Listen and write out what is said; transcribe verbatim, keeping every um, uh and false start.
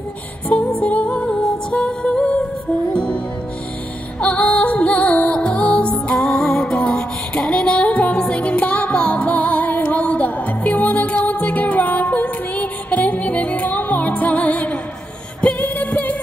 Sunset all. Oh no, oops, I got ninety-nine problems singing bye bye bye. Hold up, if you wanna go and take a ride with me, but hit me baby one more time. Paint a picture.